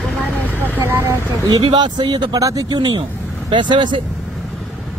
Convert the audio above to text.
उम्र में इसको खिला रहे थे। ये भी बात सही है, तो पढ़ाते क्यों नहीं हो? पैसे वैसे?